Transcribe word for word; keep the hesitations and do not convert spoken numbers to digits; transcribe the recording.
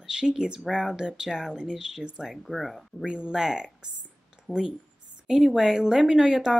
She gets riled up, child, and it's just like, girl, relax, please. Anyway, let me know your thoughts.